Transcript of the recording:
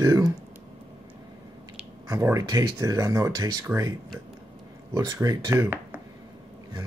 I've already tasted it. I know it tastes great, but looks great too. And